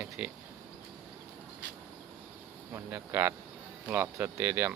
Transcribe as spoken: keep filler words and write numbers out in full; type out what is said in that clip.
ที่ บรรยากาศรอบสเตเดียม